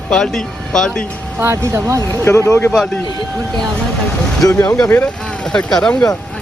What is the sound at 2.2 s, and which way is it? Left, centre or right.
Speech, left.